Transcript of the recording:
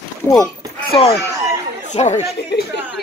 Whoa, sorry. Sorry.